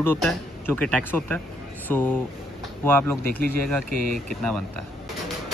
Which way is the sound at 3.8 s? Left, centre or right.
Right.